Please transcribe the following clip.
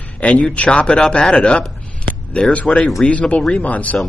And you chop it up, add it up. There's what a reasonable Riemann sum